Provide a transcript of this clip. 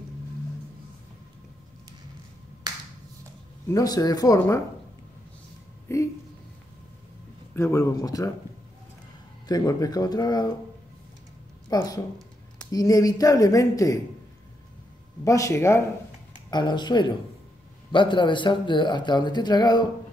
No se deforma. Y les vuelvo a mostrar. Tengo el pescado tragado, paso. Inevitablemente va a llegar al anzuelo, va a atravesar hasta donde esté tragado.